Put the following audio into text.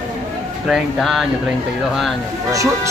30 años, 32 años.